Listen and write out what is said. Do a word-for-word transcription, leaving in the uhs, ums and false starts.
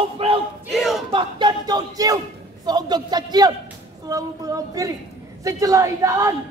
Cium, bahkan kau cium seonggok cacian selalu menghampiri secelah hinaan.